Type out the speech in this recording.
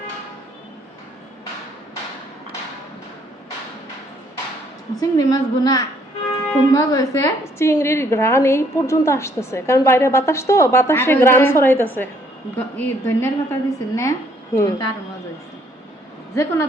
চিংড়ি মাছ ভুনা খুব মজা হয়েছে। চিংড়ির ঘ্রাণ এই পর্যন্ত আসতেছে, কারণ বাইরে বাতাস তো, বাতাসে ঘ্রাণ ছড়াইতেছে। ধনিয়ার পাতা দিছেন না, তার মজা হয়েছে। যে কোনো।